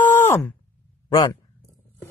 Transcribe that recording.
Run.